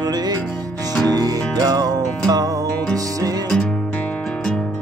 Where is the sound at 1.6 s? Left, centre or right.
Right.